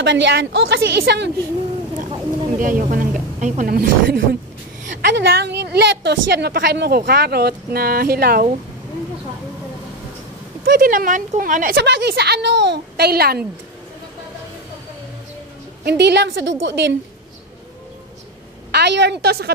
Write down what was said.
Banlian. Oh, kasi isang... Hindi na, kinakain nila. Hindi, ayoko naman ng ganun. Ano lang, yung lettuce yan, mapakain mo ko, carrot na hilaw. Pwede naman kung ano. Sa bagay sa ano, Thailand. Hindi lang, sa dugo din. Iron to sa.